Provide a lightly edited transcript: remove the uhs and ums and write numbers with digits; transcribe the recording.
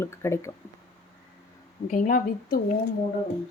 கிடைக்கும். ஓகேங்களா? வித்து ஓமோட.